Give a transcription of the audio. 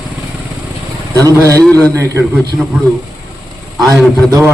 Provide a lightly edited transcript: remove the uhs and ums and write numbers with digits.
85లోనే ఇక్కడికి వచ్చినప్పుడు ఆయన పెద్దవాడు.